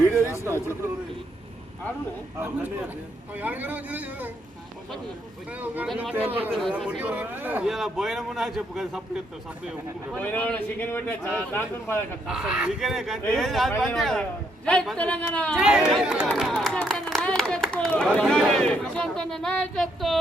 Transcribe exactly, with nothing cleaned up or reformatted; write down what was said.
ఇలా భోజనమునా చెప్పు కదా, సప్పు చెప్తారు, సప్పు చికెన్ పెట్టే. చికెనే కంటే ఏది అది బందే కదా. జై తెలంగాణ! ప్రశాంతన్న నాయకత్వం, ప్రశాంతన్న నాయకత్వం.